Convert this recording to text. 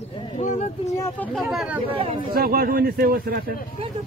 ټوله دنیا په خبره ده. څه غوږ ونیسئ اوس راته.